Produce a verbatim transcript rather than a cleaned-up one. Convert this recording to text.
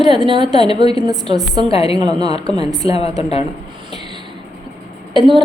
അവരതിനകത്ത് അനുഭവിക്കുന്ന സ്ട്രെസ്സും കാര്യങ്ങളൊന്നും ആർക്കും മനസ്സിലാവാത്തതുകൊണ്ടാണ് എന്ന്.